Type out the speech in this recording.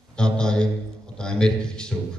Одоо яг одоо Америк гэсэн үг.